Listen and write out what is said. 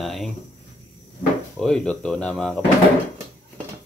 Sinaing. Uy, luto na mga kabokal.